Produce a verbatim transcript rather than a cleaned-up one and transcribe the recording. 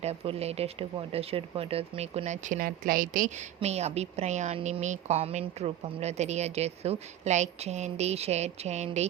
Latest photoshoot photos మీకు నచ్చినట్లయితే మీ అభిప్రాయాన్ని మీ కామెంట్ రూపంలో తెలియజేస్తూ లైక్ చేయండి, షేర్ చేయండి.